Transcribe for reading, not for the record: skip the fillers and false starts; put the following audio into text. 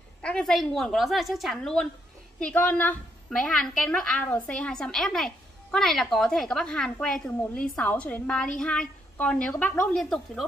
Các cái dây nguồn của nó rất là chắc chắn luôn. Thì con máy hàn Kenmark ARC 200F này, con này là có thể các bác hàn que từ 1 ly 6 cho đến 3 ly 2. Còn nếu các bác đốt liên tục thì đốt.